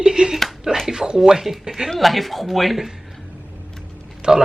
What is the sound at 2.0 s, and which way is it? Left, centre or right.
Speech, centre.